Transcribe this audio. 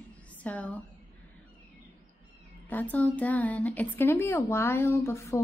So that's all done. It's gonna be a while before